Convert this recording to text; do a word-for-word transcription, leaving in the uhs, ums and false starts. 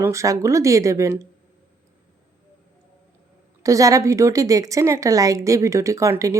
পালং শাকগুলো দিয়ে দেবেন। তো যারা ভিডিওটি দেখছেন, একটা লাইক দিয়ে ভিডিওটি কন্টিনিউ।